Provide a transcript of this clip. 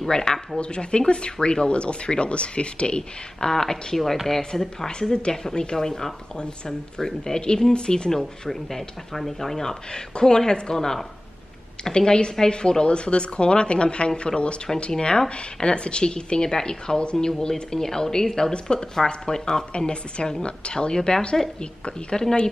Red apples, which I think were $3 or $3.50 a kilo there. So the prices are definitely going up on some fruit and veg, even seasonal fruit and veg, I find they're going up. Corn has gone up. I think I used to pay $4 for this corn. I think I'm paying $4.20 now. And that's the cheeky thing about your Coles and your Woolies and your Aldi's. They'll just put the price point up and necessarily not tell you about it. You got to know your